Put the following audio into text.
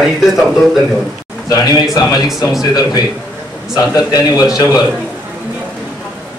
आणि इथेच थांबतो. धन्यवाद. जाणीव एक सामाजिक संस्थेतर्फे सातत्याने वर्षभर.